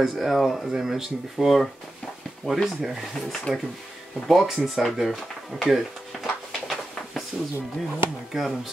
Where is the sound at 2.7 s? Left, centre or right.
Centre.